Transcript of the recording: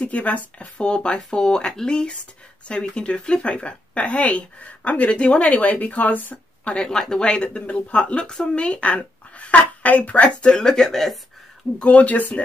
To give us a 4x4 at least, so we can do a flip over. But hey, I'm going to do one anyway because I don't like the way that the middle part looks on me, and hey presto, look at this gorgeousness.